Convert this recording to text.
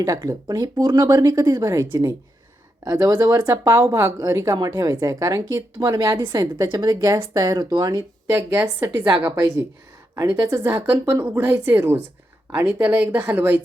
टाकलं, पण ही पूर्ण बरणी कधीच भरायची नाही. जवळजवळचा पाव भाग रिकामा ठेवायचा आहे, कारण की तुम्हाला मी आधीच सांगितलं त्याच्यामध्ये गॅस तयार होतो आणि त्या गॅससाठी जागा पाहिजे. आणि त्याचं झाकण पण उघडायचं आहे रोज आणि त्याला एकदा हलवायचं.